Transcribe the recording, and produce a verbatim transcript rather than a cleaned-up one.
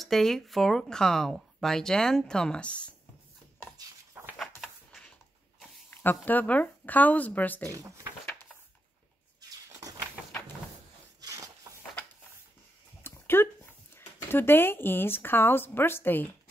Birthday for Cow by Jan Thomas. October, Cow's Birthday. Toot. Today is Cow's birthday.